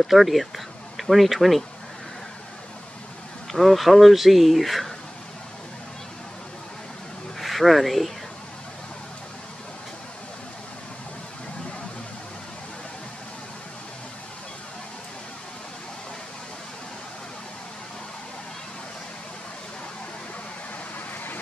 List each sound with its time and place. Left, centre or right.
0.0 s speech: centre
3.5 s speech: centre
7.3 s speech: centre